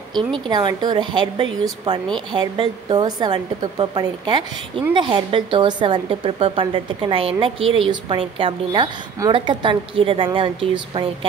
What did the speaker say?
இன்றைக்கி நான் வந்துட்டு ஒரு ஹெர்பல் யூஸ் பண்ணி ஹெர்பல் தோசை வந்துட்டு ப்ரிப்பேர் பண்ணியிருக்கேன். இந்த ஹெர்பல் தோசை வந்துட்டு ப்ரிப்பேர் பண்ணுறதுக்கு நான் என்ன கீரை யூஸ் பண்ணியிருக்கேன் அப்படின்னா முடக்கத்தான் கீரை தாங்க வந்துட்டு யூஸ் பண்ணியிருக்கேன்.